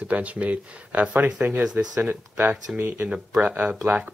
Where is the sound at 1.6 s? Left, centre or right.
Centre.